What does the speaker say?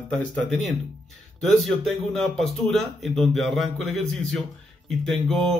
Está teniendo. Entonces, yo tengo una pastura en donde arranco el ejercicio y tengo